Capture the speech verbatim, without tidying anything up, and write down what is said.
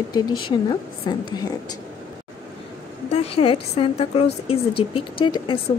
Traditional Santa hat. The hat Santa Claus is depicted as a